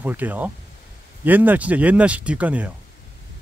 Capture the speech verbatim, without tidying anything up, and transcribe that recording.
볼게요. 옛날 진짜 옛날식 뒷간이에요.